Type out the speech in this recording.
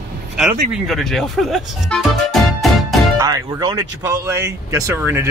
I don't think we can go to jail for this. All right, we're going to Chipotle. Guess what we're going to